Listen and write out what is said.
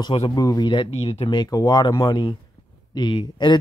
Was a movie that needed to make a lot of money. And it